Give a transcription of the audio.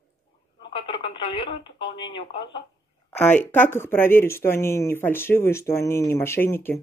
Ну, которые контролируют выполнение указа. А как их проверить, что они не фальшивые, что они не мошенники?